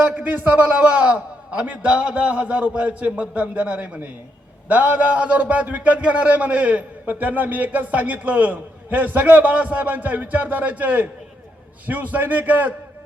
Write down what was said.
किती सभा लावा, आम्ही 10-10 हजार रुपयाचे मतदान देणार आहे म्हणे, 10-10 हजार रुपयात विकत घेणार आहे म्हणे. पण त्यांना मी एकच सांगितलं, हे सगळं बाळासाहेबांच्या विचारधारेचे शिवसैनिक आहेत.